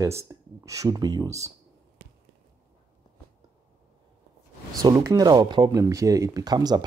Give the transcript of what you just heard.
Test should we use? So looking at our problem here, it becomes